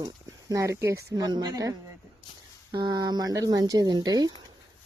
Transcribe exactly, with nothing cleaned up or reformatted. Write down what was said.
నరికేస్తున్నాను అనమాట. మండలు మంచిగా తింటాయి.